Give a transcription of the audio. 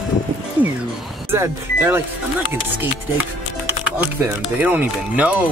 They're like, I'm not gonna skate today. Fuck them. They don't even know.